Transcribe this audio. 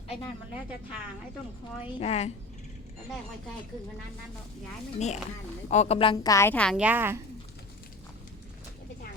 ไอ้นั่นมันแล้วจะทางไอ้ต้นคอย ได้ ตอนแรกไม่ใช่ขึ้นมานั่นนั่นหรอกย้ายไม่ นี่ นั่นเลย ออกกำลังกายถางหญ้า ไปทาง